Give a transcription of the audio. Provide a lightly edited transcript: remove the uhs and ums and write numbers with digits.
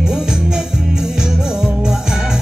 몰래 들어와.